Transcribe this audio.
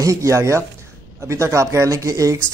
नहीं किया गया। अभी तक आप कह लें कि एक।